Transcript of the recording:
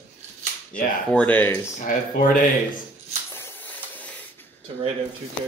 Yeah. So 4 days. I had 4 days. To write out two characters.